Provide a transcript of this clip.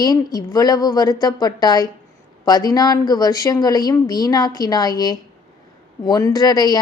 ஏன் இவ்வளவு வருத்தப்பட்டாய்? 14 வருஷங்களையும் வீணாக்கினாயே. 1.5.